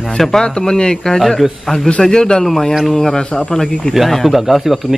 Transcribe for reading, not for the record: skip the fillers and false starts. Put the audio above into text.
Siapa temennya Eka aja? Agus. Agus aja udah lumayan ngerasa, apalagi kita ya. Aku gagal sih waktu ini.